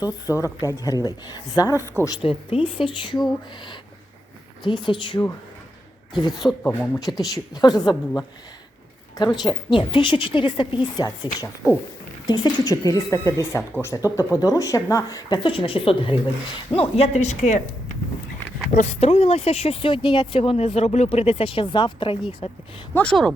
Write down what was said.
545 гривень. Зараз коштує 1000, 1900, по-моєму, чи 1000, я вже забула. Короче, ні, 1450 сейчас. О, 1450 коштує. Тобто подорожчав на 500 чи на 600 гривень. Ну, я трішки розстроїлася, що сьогодні я цього не зроблю, прийдеться ще завтра їхати. Ну, а що робити?